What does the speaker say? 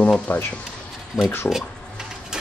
Do not touch it. Make sure.